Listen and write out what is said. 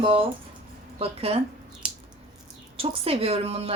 Bakın. Çok seviyorum bunları.